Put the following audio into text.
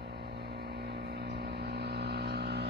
(no speech)